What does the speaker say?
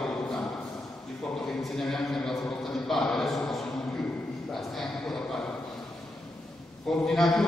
Facoltà. Ricordo che insegnavi anche nella facoltà di Bari, adesso forse non più, stai ancora a Bari. Coordinatore.